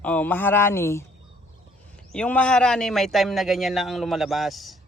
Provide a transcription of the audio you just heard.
Oh, Maharani. Yung Maharani, may time na ganyan lang ang lumalabas.